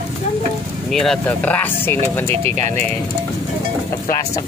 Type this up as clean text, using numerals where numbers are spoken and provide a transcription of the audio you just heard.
Ini rada keras ini pendidikannya. Ceplas.